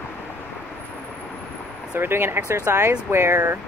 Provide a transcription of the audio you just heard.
So we're doing an exercise where